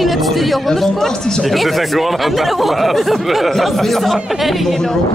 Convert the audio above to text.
In het Studio 100 koor. Je zit gewoon aan het afluisteren. Opleiding genomen.